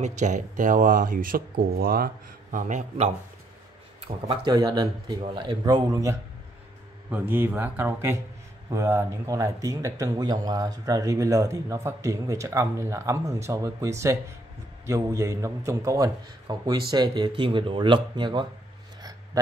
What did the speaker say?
Mới chạy theo hiệu suất của máy hoạt động. Còn các bác chơi gia đình thì gọi là êm ru luôn nha, vừa nghe vừa hát karaoke. Vừa những con này tiếng đặc trưng của dòng Supra JBL thì nó phát triển về chất âm nên là ấm hơn so với QC, dù gì nó cũng chung cấu hình. Còn QC thì thiên về độ lực nha các bác.